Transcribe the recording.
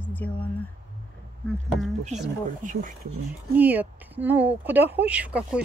Сделано. Угу, По всему кольцу, что ли? Нет, ну куда хочешь, в какую.